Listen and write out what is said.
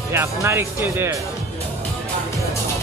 Yeah, Fnatic's still there.